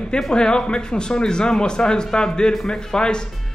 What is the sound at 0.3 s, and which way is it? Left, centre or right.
Speech, left.